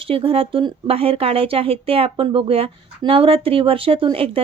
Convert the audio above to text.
घरातून बाहेर काढायच्या आहेत ते आपण बघूया. नवरात्री वर्षातून एकदा.